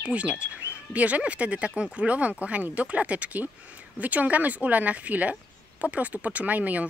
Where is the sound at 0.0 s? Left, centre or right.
Right.